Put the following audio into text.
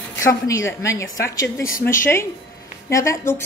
Company that manufactured this machine. Now that looks